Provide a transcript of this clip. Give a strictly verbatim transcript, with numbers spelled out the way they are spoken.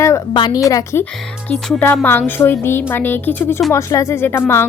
বানিয়ে রাখি। কিছুটা মাংসই দিই, মানে কিছু কিছু মশলা আছে যেটা মাংস।